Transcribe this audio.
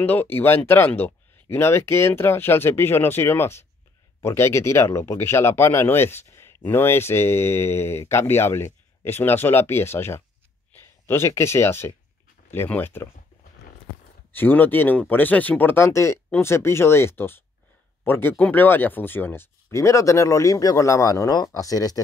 Y va entrando. Y una vez que entra, ya el cepillo no sirve más. Porque hay que tirarlo, porque ya la pana no es cambiable. Es una sola pieza ya. Entonces, ¿qué se hace? Les muestro. Si uno tiene, por eso es importante un cepillo de estos, porque cumple varias funciones. Primero, tenerlo limpio con la mano, ¿no? Hacer este